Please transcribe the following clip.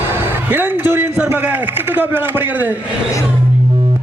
இளஞ்சூரியன் சார்பாக சுக்கு காப்பி வழங்கப்படுகிறது.